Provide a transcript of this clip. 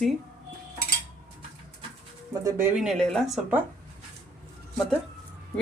ಮತ್ತು ಬೇವಿನ ಎಲೆ ಎಲ್ಲ ಸ್ವಲ್ಪ ಮತ್ತು.